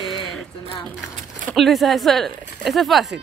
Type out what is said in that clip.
Esto nada más. Luisa, eso es fácil.